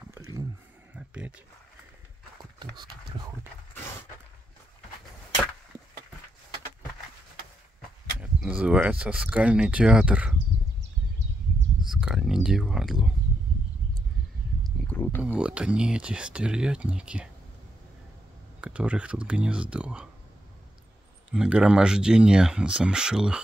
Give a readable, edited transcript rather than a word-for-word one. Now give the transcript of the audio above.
Блин, опять какой-то узкий проход. Это называется скальный театр. Скальный дивадло. Круто. Вот они, эти стервятники, которых тут гнездо. Нагромождение замшелых.